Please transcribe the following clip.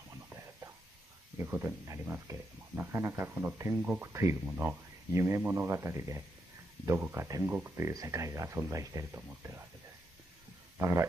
ものであるということになりますけれども、なかなかこの天国というものを夢物語でどこか天国という世界が存在していると思っているわけです。だから。